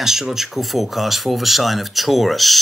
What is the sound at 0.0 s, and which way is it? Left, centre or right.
Speech, centre.